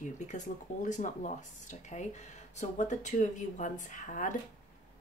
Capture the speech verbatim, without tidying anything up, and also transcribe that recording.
You, because look, all is not lost, okay? So what the two of you once had